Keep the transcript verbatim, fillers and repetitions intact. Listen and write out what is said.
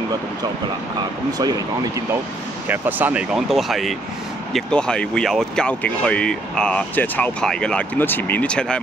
個動作㗎啦嚇。咁所以嚟講，你見到其實佛山嚟講都係，亦都係會有交警去啊，即係抄牌嘅啦。見到前面啲車睇下。